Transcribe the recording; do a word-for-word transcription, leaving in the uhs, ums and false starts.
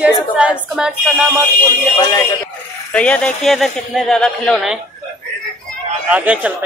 Subscribe comment करना मत भूलिए। तो ये देखिए इधर कितने ज़्यादा खिलौने हैं। आगे चलते।